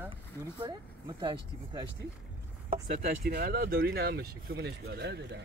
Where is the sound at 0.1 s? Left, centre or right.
Centre.